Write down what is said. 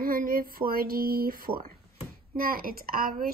144. Now its average.